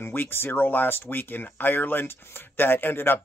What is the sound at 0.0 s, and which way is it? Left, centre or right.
Speech, left.